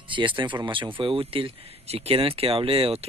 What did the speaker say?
Si esta información fue útil, si quieren que hable de otro.